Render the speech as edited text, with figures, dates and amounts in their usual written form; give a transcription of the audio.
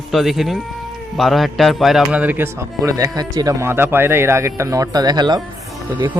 দেখে নিন, 12,000 টাকার পায়রা আপনাদেরকে শখ করে দেখাচ্ছি। এটা মাদা পায়রা, এর আগেরটা নটটা দেখালাম। তো দেখুন।